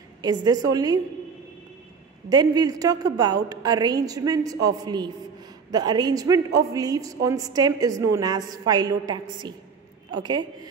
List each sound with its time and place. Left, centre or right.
0.2 s a woman's voice: centre
2.2 s a woman's voice: centre
10.1 s a woman's voice: centre